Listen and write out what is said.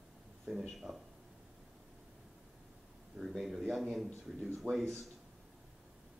Finish up the remainder of the onion to reduce waste.